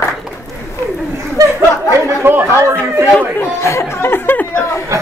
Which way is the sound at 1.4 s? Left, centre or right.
Right.